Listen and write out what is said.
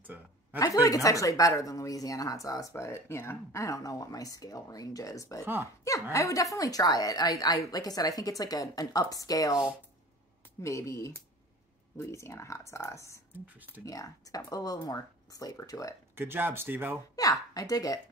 I feel like it's actually better than Louisiana hot sauce, but yeah, I don't know what my scale range is, but yeah, I would definitely try it. I like I said, I think it's like an upscale, maybe Louisiana hot sauce. Interesting. Yeah, it's got a little more flavor to it. Good job, Steve-O. Yeah, I dig it.